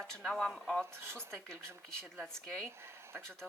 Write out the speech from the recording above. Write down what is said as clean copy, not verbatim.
Zaczynałam od szóstej pielgrzymki siedleckiej, także to